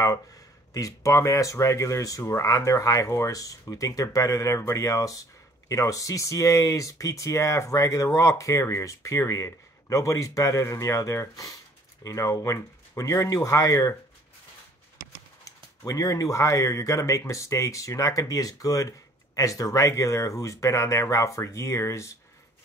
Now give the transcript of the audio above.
These bum-ass regulars who are on their high horse, who think they're better than everybody else. You know, CCAs, PTF, regular, we're all carriers, period. Nobody's better than the other. You know, when you're a new hire, you're going to make mistakes. You're not going to be as good as the regular who's been on that route for years.